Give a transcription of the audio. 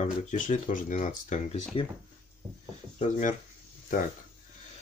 Комплекте шли тоже 12 английский размер. Так.